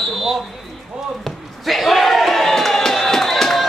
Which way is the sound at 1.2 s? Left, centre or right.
Centre.